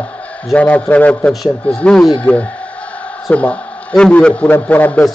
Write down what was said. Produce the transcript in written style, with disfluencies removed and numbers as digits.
già un'altra volta in Champions League, insomma, e Liverpool è un po' una bestia.